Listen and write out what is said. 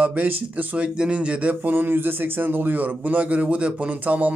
5 litre su eklenince deponun %80'i doluyor. Buna göre bu deponun tamamı